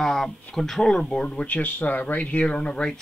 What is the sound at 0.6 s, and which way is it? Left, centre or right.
A man's voice, centre.